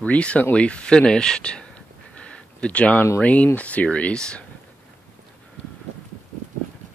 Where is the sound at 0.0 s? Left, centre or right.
Left.